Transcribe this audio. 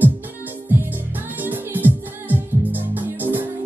Did I say that I am here to stay? Right here beside.